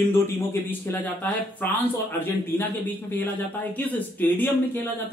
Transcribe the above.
इन दो टीमों के बीच खेला जाता है? फ्रांस और अर्जेंटीना के बीच में खेला जाता है। किस स्टेडियम में खेला जाता